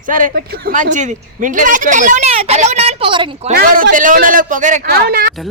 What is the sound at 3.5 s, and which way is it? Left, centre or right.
A man's voice, right.